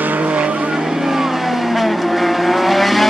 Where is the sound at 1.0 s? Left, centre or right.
Centre.